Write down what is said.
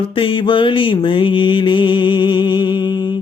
வார்த்தை வலிமையிலே.